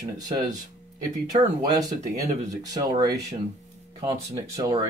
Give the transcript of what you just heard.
It says, if you turn west at the end of his acceleration, constant acceleration,